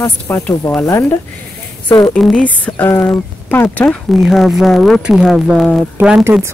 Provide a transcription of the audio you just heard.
First part of our land. So in this part we have what we have planted.